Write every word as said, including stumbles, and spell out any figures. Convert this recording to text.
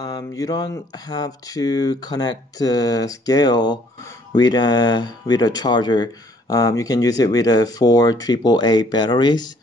Um, you don't have to connect the scale with a with a charger. Um, you can use it with a four triple A batteries.